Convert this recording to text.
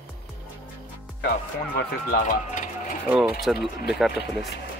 Phone versus lava. Oh, चल, बेकार का place.